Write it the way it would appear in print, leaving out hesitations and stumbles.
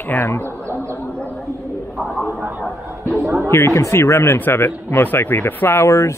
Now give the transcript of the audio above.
And here you can see remnants of it, most likely the flowers.